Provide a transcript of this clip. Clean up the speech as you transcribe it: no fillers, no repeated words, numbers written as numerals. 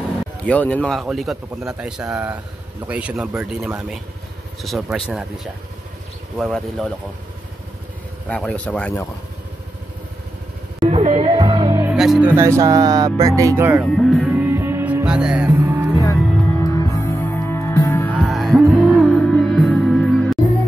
Yun mga kakulikot, pupunta na tayo sa location ng birthday ni Mami. So surprise na natin siya. Iwan natin yung lolo ko. Tara, kakulikot, samahan niyo ako. Guys, dito na tayo sa birthday girl. Si Mother. Hi.